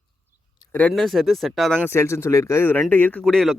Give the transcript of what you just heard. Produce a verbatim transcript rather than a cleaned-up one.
ரெண்டும் சேர்த்து செட்டாக தாங்க சேல்ஸ்னு சொல்லியிருக்காரு. இது ரெண்டு இருக்கக்கூடிய.